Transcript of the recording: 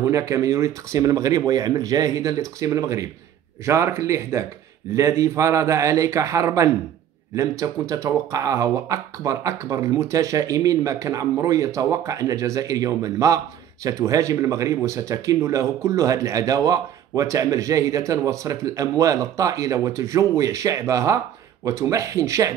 هناك من يريد تقسيم المغرب ويعمل جاهدا لتقسيم المغرب. جارك اللي حداك الذي فرض عليك حربا لم تكن تتوقعها، وأكبر المتشائمين ما كان عمره يتوقع أن الجزائر يوما ما ستهاجم المغرب وستكن له كل هذه العداوة وتعمل جاهدة وتصرف الأموال الطائلة وتجوع شعبها وتمحن شعبها.